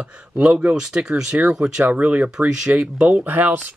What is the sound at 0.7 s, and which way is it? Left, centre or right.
Speech, centre.